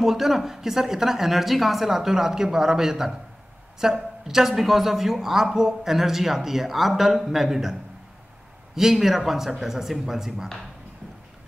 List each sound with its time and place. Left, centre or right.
0.0 s a woman's voice: centre
8.7 s a woman's voice: centre